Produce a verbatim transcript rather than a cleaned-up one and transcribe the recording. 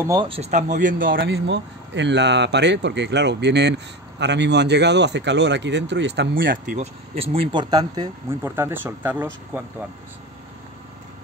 Cómo se están moviendo ahora mismo en la pared, porque claro, vienen, ahora mismo han llegado, hace calor aquí dentro y están muy activos. Es muy importante, muy importante soltarlos cuanto antes.